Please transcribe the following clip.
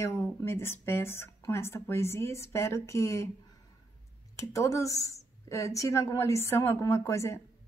Eu me despeço com esta poesia, espero que todos tirem alguma lição, alguma coisa.